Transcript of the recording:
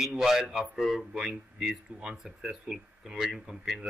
Meanwhile, after going these two unsuccessful conversion campaigns,